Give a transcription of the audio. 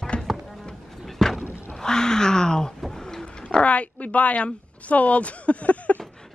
Wow. All right, we buy them. Sold.